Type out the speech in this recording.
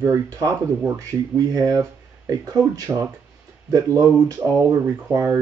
Very top of the worksheet, we have a code chunk that loads all the required